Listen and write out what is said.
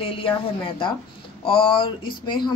ले लिया है मैदा और इसमें हम।